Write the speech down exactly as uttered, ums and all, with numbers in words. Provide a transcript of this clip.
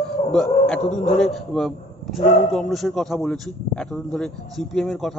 এতদিন ধরে তৃণমূল কংগ্রেসের কথা বলেছি, এতদিন ধরে সিপিএমের কথা।